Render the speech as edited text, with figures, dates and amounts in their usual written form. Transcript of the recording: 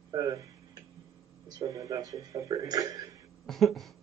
I swear my mouse was hovering.